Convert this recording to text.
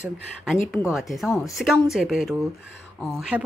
좀 안 이쁜 것 같아서 수경재배로